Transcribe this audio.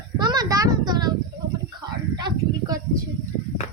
মামা দাঁড়াও দাঁড়াও, আমার ঘাড়টা চুলকাচ্ছে।